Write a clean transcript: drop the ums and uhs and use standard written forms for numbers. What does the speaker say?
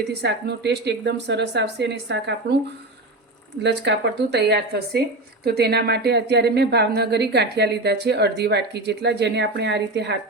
જેથી શાકનો ટેસ્ટ એકદમ સરસ આવશે અને શાક આપણું લચકા પડતું તૈયાર થશે. તો તેના માટે અત્યારે મેં ભાવનગરી ગાંઠિયા લીધા છે અડધી વાટકી જેટલા, જેને આપણે આ રીતે હાથ